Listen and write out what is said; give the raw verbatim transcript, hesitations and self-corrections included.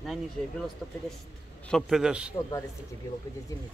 Najniže je bilo sto pedeset. sto pedeset. sto dvadeset je bilo kad je zimnica.